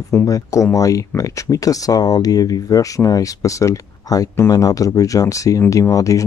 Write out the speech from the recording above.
է կոմայի մեջ։ Միթե սա Ալիևի վերջն է, այսպես էլ հայտնում են ադրբեջանցի ընդդիմադիրները։